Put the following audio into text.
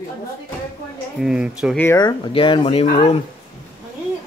So here again, morning room.